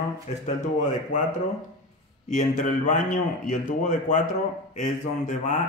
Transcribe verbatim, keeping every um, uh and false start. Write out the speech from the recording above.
Está el tubo de cuatro y entre el baño y el tubo de cuatro es donde va.